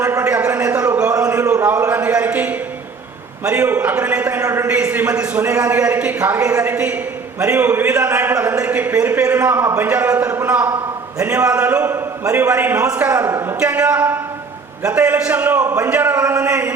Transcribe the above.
ఉన్నటువంటి అగ్రనేతలు గౌరవనీయులు రాహుల్ గాంధీ గారికి మరియు అగ్రనేత అయినటువంటి శ్రీమతి సోనియా గాంధీ గారికి, ఖార్గే గారికి మరియు వివిధ నాయకులందరికీ పేరు పేరున మా బంజారాల తరపున ధన్యవాదాలు మరియు వారి నమస్కారాలు. ముఖ్యంగా గత ఎలక్షన్లో బంజారాలనే.